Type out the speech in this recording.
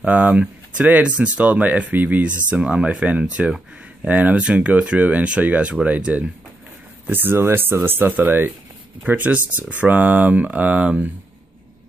Today I just installed my FPV system on my Phantom 2, and I'm just going to go through and show you guys what I did. This is a list of the stuff that I purchased from